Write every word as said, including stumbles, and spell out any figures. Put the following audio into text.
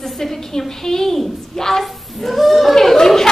Specific campaigns, yes. Okay, if you